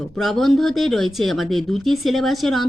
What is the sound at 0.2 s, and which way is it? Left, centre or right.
Speech, centre.